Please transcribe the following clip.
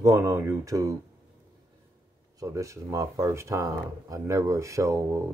Going on YouTube? So this is my first time. I never showed.